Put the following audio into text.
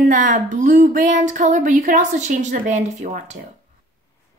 In the blue band color, but you can also change the band if you want to.